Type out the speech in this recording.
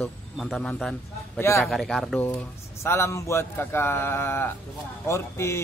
Mantan-mantan, berarti Ya. Kakak Ricardo. Salam buat kakak Orti.